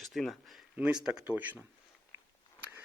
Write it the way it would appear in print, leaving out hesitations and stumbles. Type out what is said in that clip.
Частина, низ так точно.